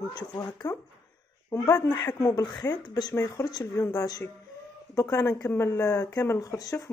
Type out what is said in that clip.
تشوفوا هكا، ومن بعد نحكمو بالخيط باش ما يخرجش ال viande hachée. دوكا أنا نكمل كامل الخرشف.